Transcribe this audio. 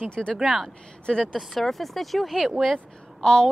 To the ground, so that the surface that you hit with always